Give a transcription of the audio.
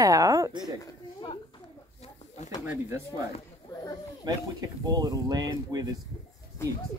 Out. I think maybe this way. Maybe if we kick a ball, it'll land where there's eggs.